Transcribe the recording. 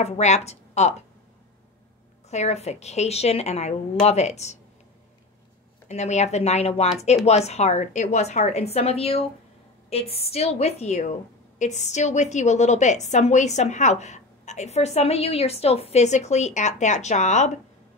Wrapped up. Clarification, and I love it. And then we have the Nine of Wands. It was hard. It was hard. And some of you, it's still with you. It's still with you a little bit, some way, somehow. For some of you, you're still physically at that job.